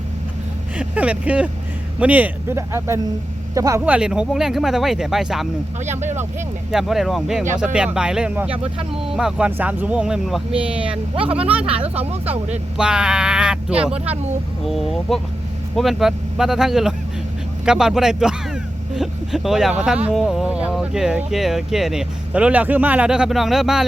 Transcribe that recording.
เป็นคือมื้อนี้เป็นเจ้าภาพคือว่าเล่น6 โมงแลงขึ้นมาแต่ไวแต่บ่าย 3หนึ่ง เอายังไม่ได้ร้องเพลงเนี่ย ย่านบ่ได้ร้องเพลงบ่ standby เลยแม่นบ่ อย่าบ่ทันหมู่ มาก่อน3 ชั่วโมงเลยแมันบ่ แมนว่าเขามานอนถ่ายตั้ง2 โมงเช้าเด้ ปาดตัว อย่าบ่ทันหมู่ โอ้บ่เป็นมาตรทางอื่นหรอกกลับบ้านบ่ได้ตัว โอ้อยากมาท่านหมู่โอ้โอเคโอเคโอเคนี่สรุปแล้วคือมาแล้วเด้อครับพี่น้องเด้อมา